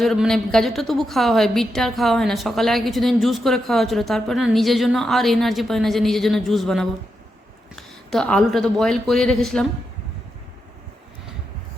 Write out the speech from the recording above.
মানে গাজরটা তবু খাওয়া হয়, বিটটা আর খাওয়া হয় না। সকালে আগে কিছুদিন জুস করে খাওয়া হচ্ছিলো, তারপরে না নিজের জন্য আর এনার্জি পাই না যে নিজের জন্য জুস বানাবো। তো আলুটা তো বয়েল করে রেখেছিলাম।